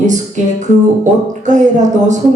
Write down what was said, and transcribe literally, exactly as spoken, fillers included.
예수께 그 옷가에라도 손.